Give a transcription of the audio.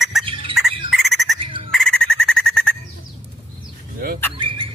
Yo.